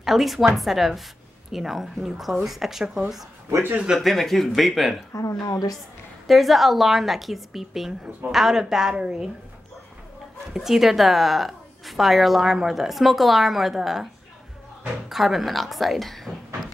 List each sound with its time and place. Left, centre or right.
0.0 s a woman's voice: centre
4.0 s a woman's voice: centre
5.1 s a woman's voice: left
6.2 s a woman's voice: centre
10.5 s a woman's voice: centre
15.0 s a woman's voice: centre